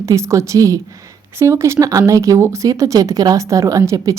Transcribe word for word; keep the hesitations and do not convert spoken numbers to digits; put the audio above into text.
తీసుకొచ్చి శివకృష్ణ అన్నయ్యకి సీత చేతికి రాస్తారు అని చెప్పి.